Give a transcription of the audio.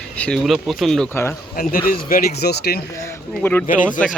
সেগুলো প্রচণ্ড খারাপ। And that is very exhausting. উপরে উঠতে অবস্থা।